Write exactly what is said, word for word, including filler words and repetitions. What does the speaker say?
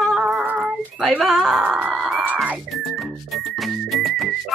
バイバーイ。